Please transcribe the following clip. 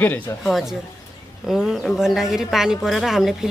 रहेछ। हजुर, भन्दाखेरि पानी परेर हामीले।